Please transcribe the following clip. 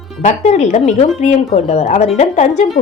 பக்தர்களிடம் மிகவும் பிரியம் கொண்டவர். அவரிடம் தஞ்சம்.